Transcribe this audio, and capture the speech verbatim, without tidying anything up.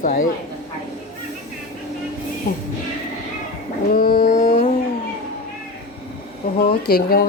ใส เออ โอ้โห เก่งจัง